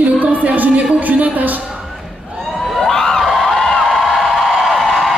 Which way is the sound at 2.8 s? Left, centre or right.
Centre.